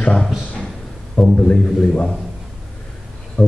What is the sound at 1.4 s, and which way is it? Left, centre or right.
Speech, centre.